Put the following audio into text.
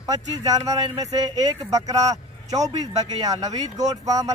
25 जानवर हैं, इनमें से एक बकरा, 24 बकरियां। Naveed goat farm.